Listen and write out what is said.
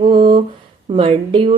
ಮಡ್ಡಿ.